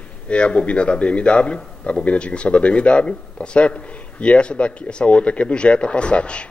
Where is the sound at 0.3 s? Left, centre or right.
Left.